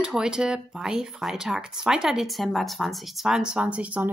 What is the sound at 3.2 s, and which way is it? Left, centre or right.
Speech, centre.